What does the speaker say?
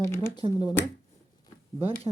Abi bırak kendini bana. Ver kendini.